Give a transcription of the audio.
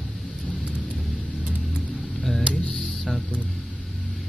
Baris 1.